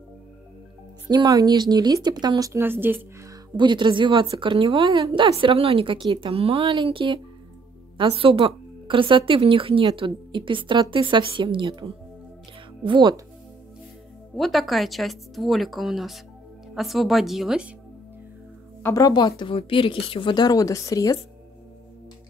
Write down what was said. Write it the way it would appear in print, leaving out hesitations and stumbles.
Снимаю нижние листья, потому что у нас здесь будет развиваться корневая. Да, все равно они какие-то маленькие. Особо красоты в них нету и пестроты совсем нету. Вот. Вот такая часть стволика у нас освободилась. Обрабатываю перекисью водорода срез.